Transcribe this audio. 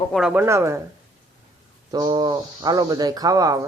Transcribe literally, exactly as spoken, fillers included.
પકોડા બનાવે તો હાલો બધા ખાવા આવે.